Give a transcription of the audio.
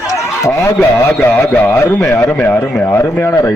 ஆகா ஆகா ஆகா, அருமை அருமை அருமை அருமையான.